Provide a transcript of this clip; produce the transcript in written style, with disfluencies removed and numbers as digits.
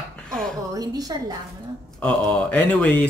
Oo, hindi siya lang. Oo. Anyway,